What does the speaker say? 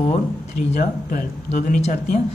4 3 जा 12, 2 दूनी 4 तिया।